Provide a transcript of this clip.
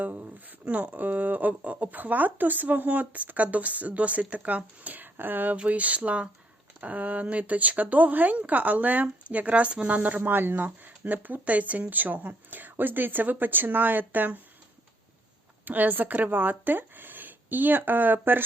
Ну, обхвату свого, така досить така вийшла ниточка довгенька, але якраз вона нормально, не путається нічого. Ось дивіться, ви починаєте закривати, і першу